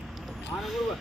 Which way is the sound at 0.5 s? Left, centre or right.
Left.